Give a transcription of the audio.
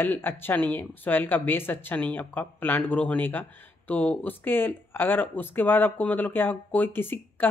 अच्छा नहीं है, सॉइल का बेस अच्छा नहीं है आपका प्लांट ग्रो होने का, तो उसके अगर उसके बाद आपको मतलब क्या कोई किसी का।